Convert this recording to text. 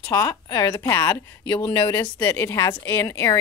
top or the pad, you will notice that it has an area.